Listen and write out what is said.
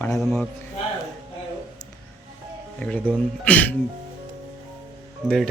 पाण्याचा मग इकडे दोन बेड.